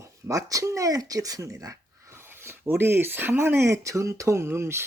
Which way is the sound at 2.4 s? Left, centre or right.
Right.